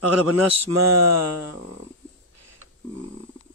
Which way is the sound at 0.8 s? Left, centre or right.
Right.